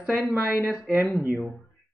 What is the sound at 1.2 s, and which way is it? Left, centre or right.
Speech, centre.